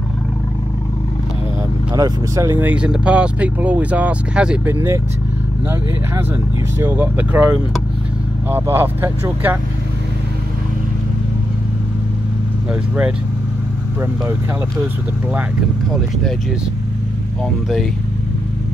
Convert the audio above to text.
I know from selling these in the past, people always ask, has it been nicked? No, it hasn't. You've still got the chrome Abarth petrol cap, those red Brembo calipers with the black and polished edges on the